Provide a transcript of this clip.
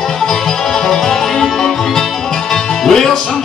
Well, some.